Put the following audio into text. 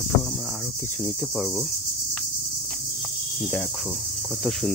আমরা আরো কিছু নিতে পারবো। দেখো কত সুন্দর।